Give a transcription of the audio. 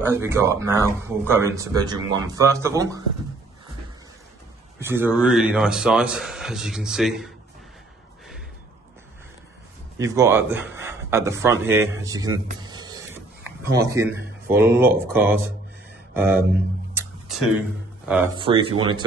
As we go up now, we'll go into bedroom one first of all, which is a really nice size, as you can see. You've got at the front here, as you can park in for a lot of cars, 2, 3 if you wanted to.